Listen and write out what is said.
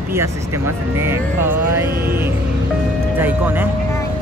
ピアスしてますね。かわいい。じゃあ行こうね。